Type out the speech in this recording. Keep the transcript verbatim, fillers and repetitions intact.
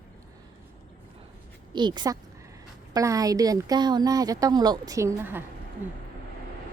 อีกสัก ปลายเดือนเก้าน่าจะต้องโละทิ้งนะคะ